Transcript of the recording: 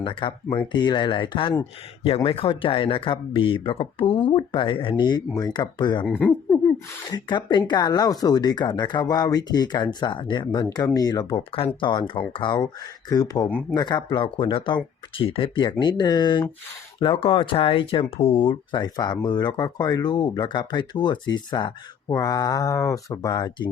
นะครับบางทีหลาย ๆ ท่านยังไม่เข้าใจนะครับ บีบแล้วก็ปูดไปอันนี้เหมือนกับเปลือง ครับเป็นการเล่าสู่ดีก่อนนะครับ ว่าวิธีการสระเนี่ยมันก็มีระบบขั้นตอนของเขาคือผมนะครับ เราควรจะต้องฉีดให้เปียกนิดนึง แล้วก็ใช้แชมพูใส่ฝ่ามือแล้วก็ค่อยลูบแล้วครับให้ทั่วศีรษะ ว้าว สบายจ